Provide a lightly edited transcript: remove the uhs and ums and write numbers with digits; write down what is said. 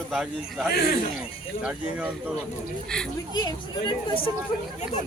দার্জিলিংয়ে অন্তর্গত। তুমি কি এমসিকিউ কোশ্চেন?